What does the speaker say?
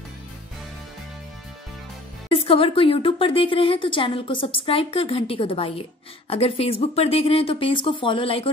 इस खबर को YouTube पर देख रहे हैं तो चैनल को सब्सक्राइब कर घंटी को दबाइए। अगर Facebook पर देख रहे हैं तो पेज को फॉलो, लाइक और।